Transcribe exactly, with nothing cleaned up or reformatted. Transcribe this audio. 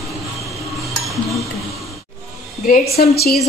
Grate some cheese.